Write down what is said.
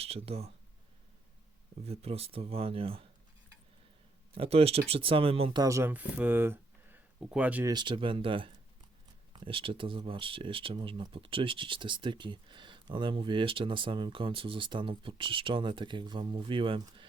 Jeszcze do wyprostowania. A to jeszcze przed samym montażem w układzie jeszcze będę, jeszcze to zobaczcie, jeszcze można podczyścić te styki. One, mówię, jeszcze na samym końcu zostaną podczyszczone, tak jak Wam mówiłem.